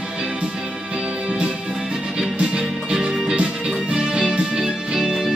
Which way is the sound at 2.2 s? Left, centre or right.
Centre.